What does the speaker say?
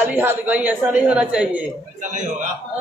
खाली हाथ गई, ऐसा नहीं होना चाहिए। ऐसा नहीं होगा।